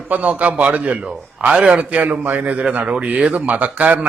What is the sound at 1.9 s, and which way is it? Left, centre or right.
A man's voice, right.